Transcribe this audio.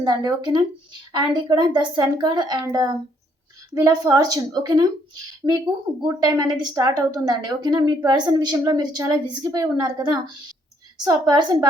ఉందండి, ఓకేనా? అండ్ ఇక్కడ the sun card and wheel of fortune, ఓకేనా? మీకు గుడ్ టైం అనేది స్టార్ట్ అవుతుందండి, ఓకేనా? మీ పర్సన్ విషయంలో మీరు చాలా విసిగిపోయి ఉన్నారు కదా, సో ఆ పర్సన్.